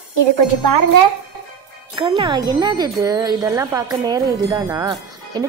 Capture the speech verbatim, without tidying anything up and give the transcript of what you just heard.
இது கொஞ்சம் பாருங்க. கண்ணா, என்னது இது? இதெல்லாம் பார்க்க நேரம் இதுதானா? எனக்கு.